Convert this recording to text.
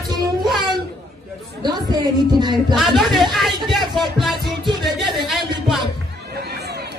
Platoon 1. Don't say anything. I don't dey eye get for platoon 2, they get the eye me back.